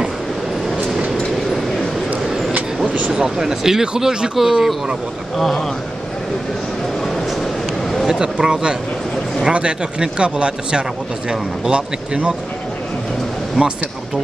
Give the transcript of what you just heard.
Вот еще золотой насечка. Или художнику... Его работа. Ага. Это правда, ради этого клинка была эта вся работа сделана. Булатный клинок, мастер Абдулла.